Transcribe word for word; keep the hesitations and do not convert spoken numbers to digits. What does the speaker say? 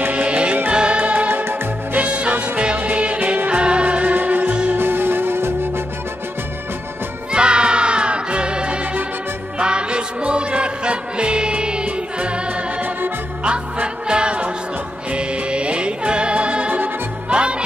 Het is zo stil hier in huis. Vader, waar is moeder gebleven? Ach, vertel ons toch even.